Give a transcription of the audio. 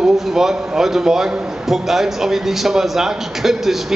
Angerufen worden heute Morgen. Punkt 1, ob ich nicht schon mal sagen könnte,